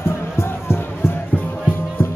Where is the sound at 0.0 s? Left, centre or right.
Left.